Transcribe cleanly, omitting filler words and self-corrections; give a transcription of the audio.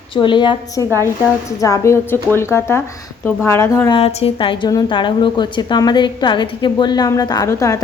চলে যাচ্ছে গাড়িটা, হচ্ছে যাবে হচ্ছে কলকাতা, তো ভাড়া ধরা আছে, তাই জন্য তাড়াহুড়ো করছে। তো আমাদের একটু আগে থেকে বললে আমরা আরও তাড়াতাড়ি।